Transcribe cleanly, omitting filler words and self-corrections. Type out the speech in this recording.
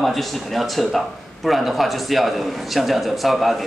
么就是可能要侧倒，不然的话就是要有像这样子，稍微把它给。